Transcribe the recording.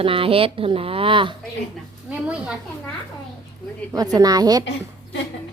นาเฮ็ดหั่นนะ แม่มุ้ย วัฒนาเฮ็ด.